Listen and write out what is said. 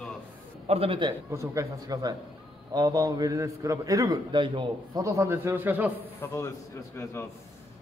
改めてご紹介させてください。アーバンウェルネスクラブエルグ代表、佐藤さんです。よろしくお願いします。佐藤です。よろしくお願いします。